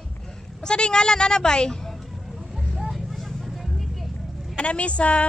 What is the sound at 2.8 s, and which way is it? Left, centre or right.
Vehicle, centre.